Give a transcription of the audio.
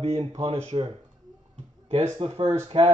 Being Punisher. Guess the first cat.